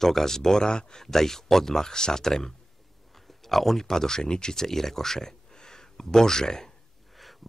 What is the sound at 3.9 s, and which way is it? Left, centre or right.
Speech, centre.